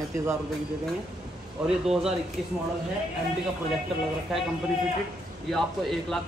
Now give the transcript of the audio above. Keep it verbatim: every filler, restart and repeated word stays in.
पैंतीस हज़ार रुपये की दे देंगे। और ये दो हज़ार इक्कीस मॉडल है, एम डी का प्रोजेक्टर लग रखा है, कंपनी फिटेड, ये आपको एक लाख।